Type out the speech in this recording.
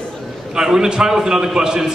All right, we're going to try it with another question.